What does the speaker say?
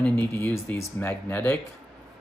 Going to need to use these magnetic